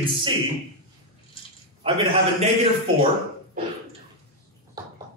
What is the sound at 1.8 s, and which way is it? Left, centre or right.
Speech, centre.